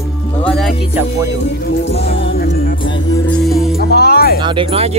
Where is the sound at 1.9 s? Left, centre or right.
Left.